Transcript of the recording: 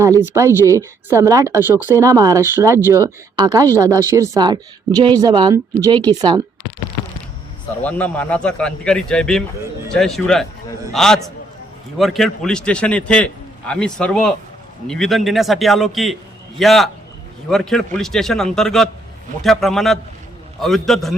झालीच पाहिजे. सम्राट अशोक सेना महाराष्ट्र राज्य, आकाशदादा शिरसाट. जय जवान, जय किसान. सर्वांना मानाचा क्रांतिकारी जय भीम, जय शिवराय. आज हिवरखेड पोलीस स्टेशन येथे आम्ही सर्व निवेदन देण्यासाठी आलो की या हिवरखेड पोलीस स्टेशन अंतर्गत मोठ्या प्रमाणात अवैध धंदे.